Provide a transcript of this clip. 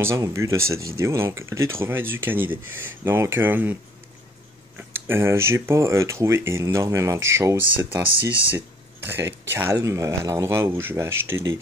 Au but de cette vidéo, donc les trouvailles du canidé. Donc, j'ai pas trouvé énormément de choses ces temps-ci, c'est très calme à l'endroit où je vais acheter